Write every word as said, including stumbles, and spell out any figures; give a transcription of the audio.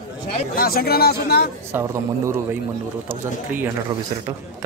ಸಾವಿರದ ಮುನ್ನೂರು, ವೈ ಮುನ್ನೂರು, thousand three hundred rupees rate.